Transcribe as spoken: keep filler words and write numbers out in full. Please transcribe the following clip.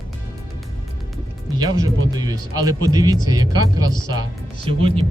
Я вже подаюсь, але подивіться, яка краса. Сьогодні.